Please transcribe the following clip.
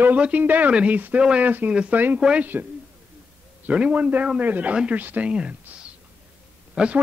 Looking down, and he's still asking the same question. Is there anyone down there that understands? That's what